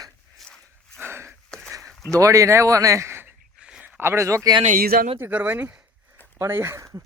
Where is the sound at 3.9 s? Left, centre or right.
Right.